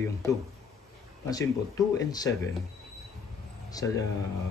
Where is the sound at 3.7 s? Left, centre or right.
Centre.